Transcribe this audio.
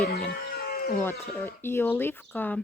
От, і оливка.